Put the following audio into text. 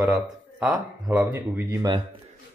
A hlavně uvidíme,